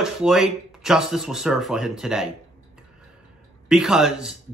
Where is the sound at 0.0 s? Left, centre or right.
Centre.